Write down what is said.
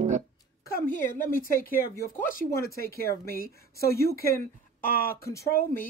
Come here, let me take care of you. Of course you want to take care of me so you can control me.